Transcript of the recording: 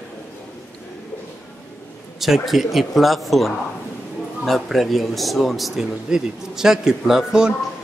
Čak je i plafon napravio u svom stilu. Vidite, čak i plafon.